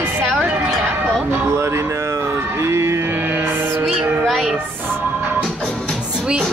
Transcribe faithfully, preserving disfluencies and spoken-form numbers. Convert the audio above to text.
Sour green apple. Bloody nose. Ew. Sweet rice. Sweet.